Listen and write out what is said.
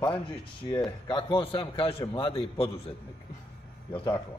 Pandžić je, kako on sam kaže, mladi poduzetnik. Jel tako?